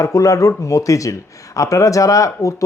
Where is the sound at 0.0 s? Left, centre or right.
Left.